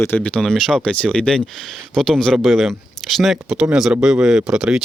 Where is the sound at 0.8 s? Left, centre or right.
Centre.